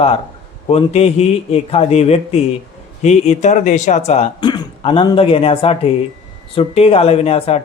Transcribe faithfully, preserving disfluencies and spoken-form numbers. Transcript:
कोणतेही एखादी व्यक्ती ही इतर देशाचा आनंद घेण्यासाठी, सुट्टी घालविण्यासाठी.